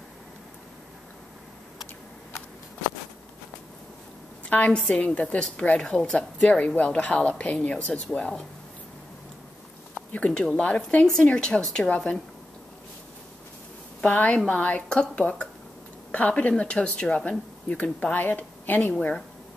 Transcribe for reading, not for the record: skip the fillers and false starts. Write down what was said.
I'm seeing that this bread holds up very well to jalapenos as well. You can do a lot of things in your toaster oven. Buy my cookbook, pop it in the toaster oven. You can buy it anywhere.